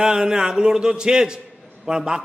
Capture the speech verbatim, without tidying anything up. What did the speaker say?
અને આગલોડ તો છે જ, પણ બાકી.